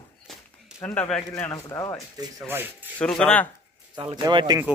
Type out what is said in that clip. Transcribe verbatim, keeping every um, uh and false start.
ठंडा पैक लेना पड़ा भाई। ठीक से भाई। शुरू करा। चल। ले भाई टिंकू।